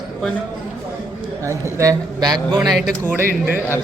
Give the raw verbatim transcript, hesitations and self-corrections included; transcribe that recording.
Back bone ആയിട്ട് കൂടെ ഉണ്ട്.